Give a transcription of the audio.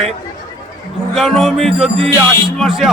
দুর্গা নবমী যদি আশ্বিন মাসে।